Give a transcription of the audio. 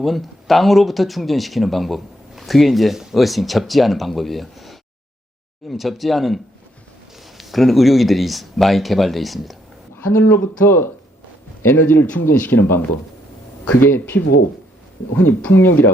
땅으로부터 충전시키는 방법. 그게 이제 earthing, 접지하는 방법이에요. 접지하는 그런 의료기들이 많이 개발되어 있습니다. 하늘로부터 에너지를 충전시키는 방법. 그게 피부호흡, 흔히 풍력이라고.